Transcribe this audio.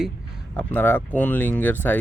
আপনারা কোন লিঙ্গের সাইজ।